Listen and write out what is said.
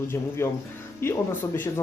Ludzie mówią, i one sobie siedzą.